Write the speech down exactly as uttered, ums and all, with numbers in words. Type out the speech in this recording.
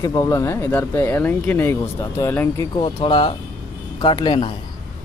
Problem है, इधर पे एलेंकी नहीं घुसता, तो एलेंकी को थोड़ा काट लेना है।